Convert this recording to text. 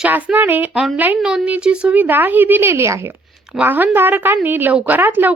शासनाने ऑनलाईन नोंदणीची सुविधा ही दिलेली आहे. वाहनधारकांनी लवकरात लवकर.